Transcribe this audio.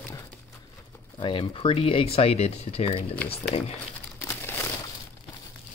I am pretty excited to tear into this thing.